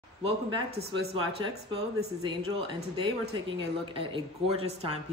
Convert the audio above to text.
Welcome back to Swiss Watch Expo. This is Angel, and today we're taking a look at a gorgeous timepiece.